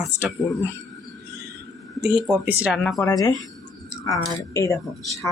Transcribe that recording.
মাছটা করব, দেখি ক পিস রান্না করা যায়। আর এই দেখো।